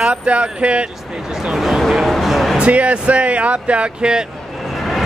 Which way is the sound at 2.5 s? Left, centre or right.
Right.